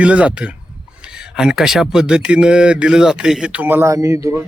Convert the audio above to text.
दिलं जातं आणि कशा पद्धतीनं दिलं जातं हे तुम्हाला आम्ही दररोज.